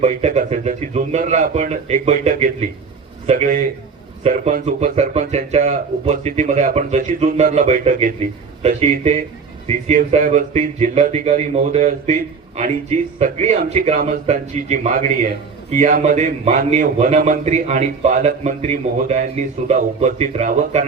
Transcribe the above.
बैठक असेल, जशी जुन्नरला आपण एक बैठक घेतली, सगळे सरपंच उपसरपंच यांच्या उपस्थितीमध्ये आपण जशी जुन्नरला बैठक घेतली, तशी इथे CCF साहेब असतील, जिल्हाधिकारी महोदय असतील आणि जी सगळी आमची ग्रामस्थांची जी मागणी आहे की यामध्ये माननीय वनमंत्री आणि पालकमंत्री महोदयांनी सुद्धा उपस्थित राहावं, कारण.